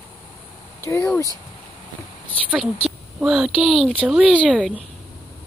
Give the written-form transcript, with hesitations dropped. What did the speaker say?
There he goes. Let's see if I can get. Whoa, dang, it's a lizard.